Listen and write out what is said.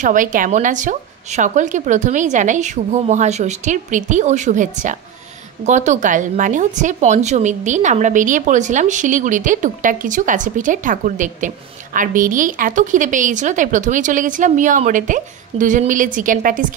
সবাই কেমন আছো? সকলকে প্রথমেই জানাই শুভ মহাষষ্ঠীর প্রীতি ও শুভেচ্ছা। গতকাল মানে হচ্ছে পঞ্চমীর দিন আমরা বেরিয়ে পড়েছিলাম শিলিগুড়িতে টুকটাক কিছু কাছে পিঠের ঠাকুর দেখতে। আর বেরিয়েই এত খিদে পেয়ে গেছিলো, তাই প্রথমেই চলে গেছিলাম মিও আমোরেতে। দুজন মিলে চিকেন প্যাটিস।